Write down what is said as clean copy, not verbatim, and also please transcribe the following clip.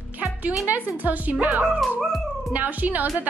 Kept doing this until she mouthed. Now she knows that